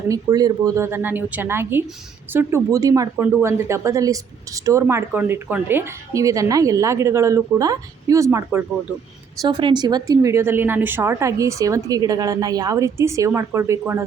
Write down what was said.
ಕುಳ್ಳಿರ್ಬೋದು, ಅದನ್ನು ನೀವು ಚೆನ್ನಾಗಿ ಸುಟ್ಟು ಬೂದಿ ಮಾಡಿಕೊಂಡು ಒಂದು ಡಬ್ಬದಲ್ಲಿ ಸ್ಟೋರ್ ಮಾಡ್ಕೊಂಡು ಇಟ್ಕೊಂಡ್ರೆ ನೀವು ಇದನ್ನು ಎಲ್ಲ ಗಿಡಗಳಲ್ಲೂ ಕೂಡ ಯೂಸ್ ಮಾಡ್ಕೊಳ್ಬೋದು. ಸೊ ಫ್ರೆಂಡ್ಸ್, ಇವತ್ತಿನ ವಿಡಿಯೋದಲ್ಲಿ ನಾನು ಶಾರ್ಟಾಗಿ ಸೇವಂತಿಗೆ ಗಿಡಗಳನ್ನು ಯಾವ ರೀತಿ ಸೇವ್ ಮಾಡ್ಕೊಳ್ಬೇಕು ಅನ್ನೋದನ್ನು.